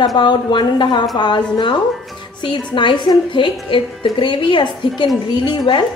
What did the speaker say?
About 1.5 hours now. See, it's nice and thick. The gravy has thickened really well.